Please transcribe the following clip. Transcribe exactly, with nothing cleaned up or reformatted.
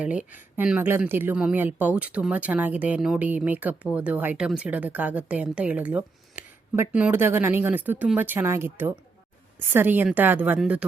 ಹೇಳಿ. ನನ್ನ ಮಗಳಂತಿದ್ಲು, ಮಮ್ಮಿ ಅಲ್ಲಿ ಪೌಚ್ ತುಂಬ ಚೆನ್ನಾಗಿದೆ ನೋಡಿ, ಮೇಕಪ್ ಅದು ಐಟಮ್ಸ್ ಇಡೋದಕ್ಕಾಗತ್ತೆ ಅಂತ ಹೇಳಿದ್ಲು. ಬಟ್ ನೋಡಿದಾಗ ನನಗನ್ನಿಸ್ತು ತುಂಬ ಚೆನ್ನಾಗಿತ್ತು. ಸರಿ ಅಂತ ಅದು ಒಂದು.